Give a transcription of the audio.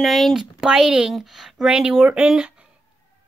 Reigns biting Randy Orton.